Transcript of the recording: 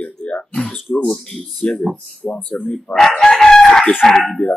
RDA. Est-ce que votre siège est concerné par cette question de libération?